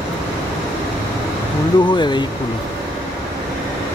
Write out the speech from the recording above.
Un lujo de vehículo.